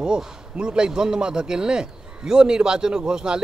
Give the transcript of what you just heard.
हो, मुलुकलाई द्वन्द्वमा धकेल्ने। यो निर्वाचनको घोषणाले।